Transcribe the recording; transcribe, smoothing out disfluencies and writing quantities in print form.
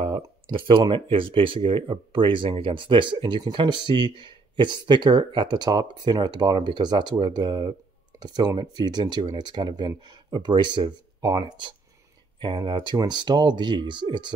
The filament is basically abrasing against this, and you can kind of see it's thicker at the top, thinner at the bottom, because that's where the filament feeds into, and it's kind of been abrasive on it. And to install these, it's